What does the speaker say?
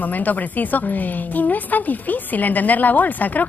Momento preciso. Y no es tan difícil entender la bolsa. Creo